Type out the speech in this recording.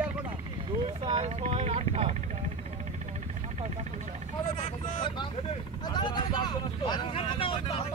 2 4 6 8।